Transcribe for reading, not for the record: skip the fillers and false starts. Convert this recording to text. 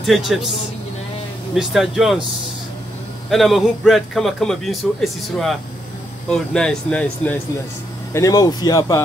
Chips, Mr. Jones, ɛna mahu bread kamakama bi nso esi soro ha. Oh, nice, nice, nice, nice. Nneɛma wɔ fie ha paa.